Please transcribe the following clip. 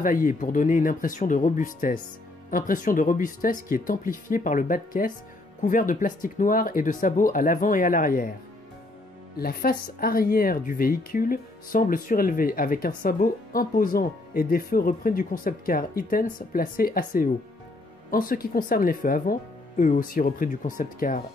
Travaillé pour donner une impression de robustesse. Impression de robustesse qui est amplifiée par le bas de caisse couvert de plastique noir et de sabots à l'avant et à l'arrière. La face arrière du véhicule semble surélevée avec un sabot imposant et des feux repris du concept car E-Tense placés assez haut. En ce qui concerne les feux avant, eux aussi repris du concept car.